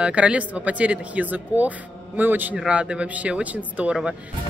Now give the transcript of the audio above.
Королевство потерянных языков. Мы очень рады вообще, очень здорово.